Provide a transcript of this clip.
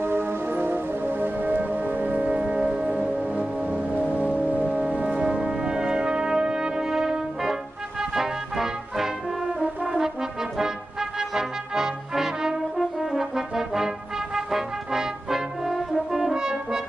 (no speech)